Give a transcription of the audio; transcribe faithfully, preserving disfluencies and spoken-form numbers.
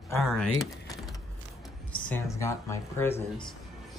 Alright. Santa's got my presents.